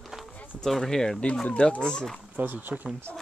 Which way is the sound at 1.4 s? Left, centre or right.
Centre.